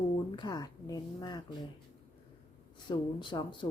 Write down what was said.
0ค่ะ เน้นมากเลย 0 2